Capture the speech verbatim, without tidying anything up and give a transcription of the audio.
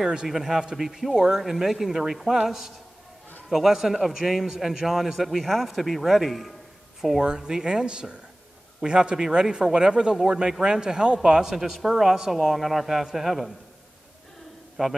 Even have to be pure in making the request. The lesson of James and John is that we have to be ready for the answer. We have to be ready for whatever the Lord may grant to help us and to spur us along on our path to heaven. God.